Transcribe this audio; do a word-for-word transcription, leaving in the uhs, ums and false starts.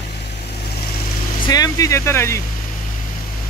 سیم چیز ایدھر ہے جی۔